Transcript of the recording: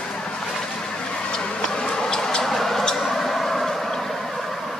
(no speech)